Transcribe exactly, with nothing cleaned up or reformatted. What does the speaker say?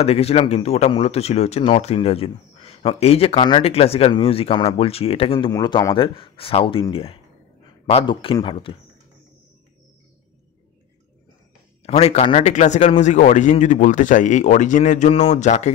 দেখেছিলাম কিন্তু ওটা মূলত ছিল হচ্ছে নর্থ ইন্ডিয়ার জন্য, এবং এই যে কার্নাটিক ক্লাসিক্যাল মিউজিক আমরা বলছি, এটা কিন্তু মূলত আমাদের সাউথ ইন্ডিয়ায় বা দক্ষিণ ভারতে। এখন এই কার্নাটিক ক্লাসিক্যাল মিউজিকের অরিজিন যদি বলতে চাই, এই অরিজিনের জন্য যাকে